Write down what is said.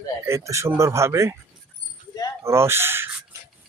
এই তো সুন্দরভাবে রস।